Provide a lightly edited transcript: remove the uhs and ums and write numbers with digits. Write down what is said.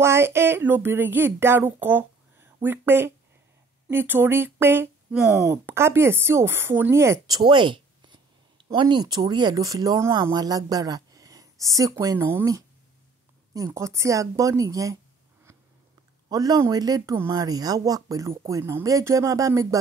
Lobìnrin yìí dárúkọ wípé nítorí pé wọn kábíyèsí ò fún un ní ẹ̀tọ́ ẹ̀, wọ́n ní ìtorí ẹ̀ ló fi lọ́rùn àwọn alágbára sí Queen Naomi. Nǹkan tí a gbọ́ nìyẹn. Ọlọ́run Elédùmarè á wà pẹ̀lú Queen Naomi. Ẹ jọ̀ọ́, ẹ máa bá mi gbà.